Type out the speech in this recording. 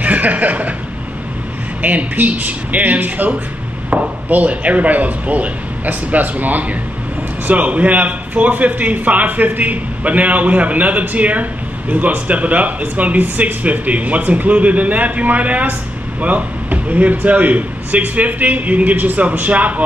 And peach. And peach Coke. Bulleit. Everybody loves Bulleit. That's the best one on here. So we have $450, $550, but now we have another tier. We're going to step it up. It's going to be $650. And what's included in that, you might ask? Well, we're here to tell you. $650, you can get yourself a shot.